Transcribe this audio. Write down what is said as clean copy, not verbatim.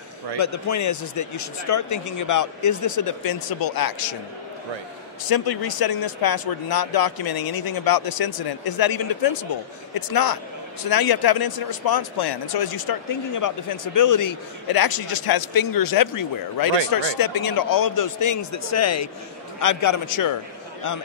Right. But the point is that you should start thinking about, is this a defensible action? Right. Simply resetting this password and not documenting anything about this incident, is that even defensible? It's not. So now you have to have an incident response plan. And so as you start thinking about defensibility, it actually just has fingers everywhere, right? It starts stepping into all of those things that say, I've got to mature.